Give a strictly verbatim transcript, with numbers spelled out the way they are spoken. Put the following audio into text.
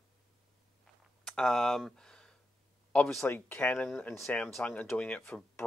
Um, obviously, Canon and Samsung are doing it for